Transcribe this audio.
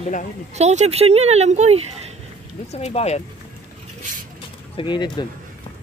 Sa Concepcion yun, alam ko eh. Doon sa may bayan. Sa gilid doon.